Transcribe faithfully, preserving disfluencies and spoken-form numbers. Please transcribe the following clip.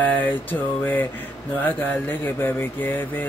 To it. No, I got liquor, baby, give it.